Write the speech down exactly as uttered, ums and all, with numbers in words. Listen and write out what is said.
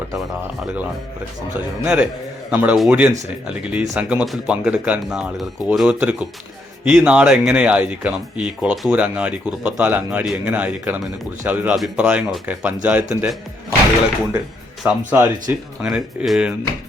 പെട്ടവർ ആളുകളാണ് ഇവരൊക്കെ സംസാരിച്ചത്. നേരെ നമ്മുടെ ഓഡിയൻസിന് അല്ലെങ്കിൽ ഈ സംഗമത്തിൽ പങ്കെടുക്കാൻ നിന്ന ആളുകൾക്ക് ഓരോരുത്തർക്കും ഈ നാട് എങ്ങനെയായിരിക്കണം, ഈ കൊളത്തൂർ അങ്ങാടി, കുറുപ്പത്താൽ അങ്ങാടി എങ്ങനെ ആയിരിക്കണം എന്നെ കുറിച്ച് അവരുടെ അഭിപ്രായങ്ങളൊക്കെ പഞ്ചായത്തിന്റെ ആളുകളെ കൊണ്ട് സംസാരിച്ച് അങ്ങനെ ഏഹ്,